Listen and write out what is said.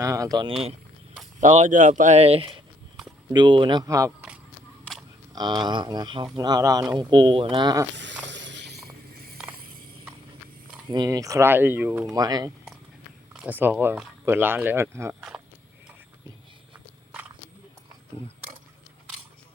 ตอนนี้ เราก็จะไป ดูนะครับ นะครับหน้าร้านองค์ปูนะฮะ มีใครอยู่ไหม แต่ซอก็เปิดร้านแล้วนะฮะ